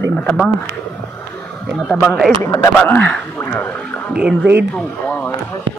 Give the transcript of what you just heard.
Di matabang. Di matabang, guys, di matabang. Gi-invade.